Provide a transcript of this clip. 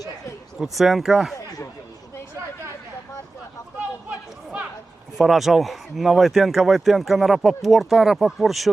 Куценко. Фаражал на Войтенка, Войтенко на Рапопорта. Рапопорт що